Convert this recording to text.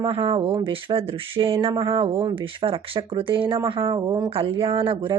నమః. ఓం విశ్వదృశ్యే నమః. ఓం విశ్వరక్షకృతే నమః. ఓం కళ్యాణ గుర.